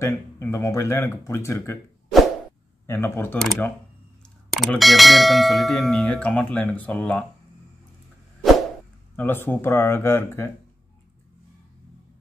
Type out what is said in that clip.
10 இந்த மொபைல் தான் எனக்கு பிடிச்சிருக்கு என்னை பொறுத்த வரைக்கும். உங்களுக்கு எப்படி இருக்குன்னு சொல்லிட்டு நீங்கள் கமெண்ட்டில் எனக்கு சொல்லலாம். நல்லா சூப்பராக அழகாக இருக்குது.